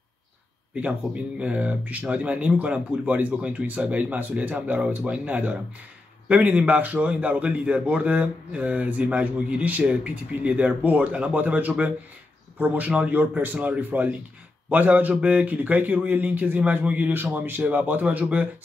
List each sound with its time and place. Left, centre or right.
0.7 s a man's voice: right